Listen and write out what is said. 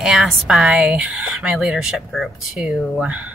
Asked by my leadership group to